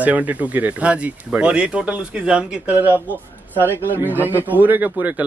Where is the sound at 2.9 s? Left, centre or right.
Left.